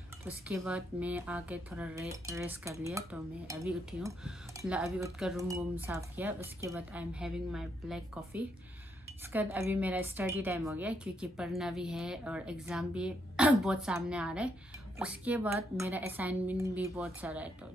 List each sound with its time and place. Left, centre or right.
0.2 s speech: centre